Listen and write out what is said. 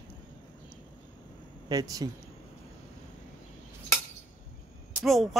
Let's see. Bro.